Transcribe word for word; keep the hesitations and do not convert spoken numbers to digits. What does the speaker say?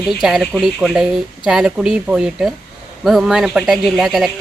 ചാലക്കുടി കൊണ്ടുപോയി, ചാലക്കുടി പോയിട്ട് ബഹുമാനപ്പെട്ട ജില്ലാ കലക്ടർ.